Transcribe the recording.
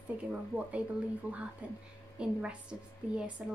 Figure of what they believe will happen in the rest of the year. So.